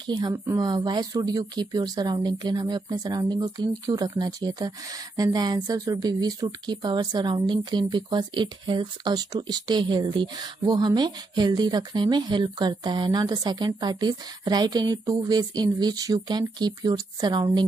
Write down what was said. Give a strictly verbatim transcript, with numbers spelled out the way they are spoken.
कि हम why should you keep your surrounding clean, हमें अपने सराउंडिंग को क्लीन क्यों रखना चाहिए था। Then the answer should be we should keep our surrounding clean because it helps us to stay healthy. वो हमें हेल्दी रखने में हेल्प करता है। Now the second part is write any two ways in which you can keep your surrounding.